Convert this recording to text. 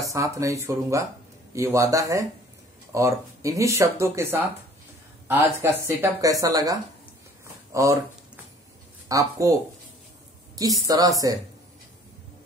साथ नहीं छोड़ूंगा, ये वादा है। और इन्हीं शब्दों के साथ आज का सेटअप कैसा लगा और आपको किस तरह से।